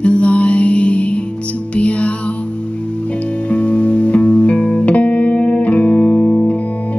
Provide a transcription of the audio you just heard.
The lights will be out.